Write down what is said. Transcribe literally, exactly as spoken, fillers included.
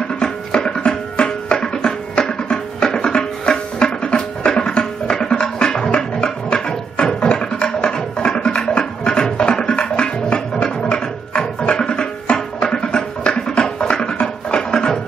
(no speech)